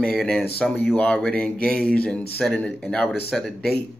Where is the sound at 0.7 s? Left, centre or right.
Centre.